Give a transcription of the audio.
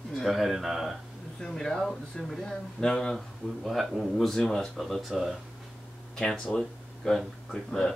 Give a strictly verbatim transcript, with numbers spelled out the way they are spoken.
Let's go ahead and uh. Zoom it out, zoom it in. No, no, we, we'll, ha- we'll zoom us, but let's uh cancel it. Go ahead and click the.